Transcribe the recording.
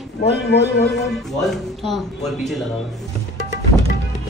बोल बोल बोल बोल। बॉल? हाँ। बॉल पीछे लगा हुआ।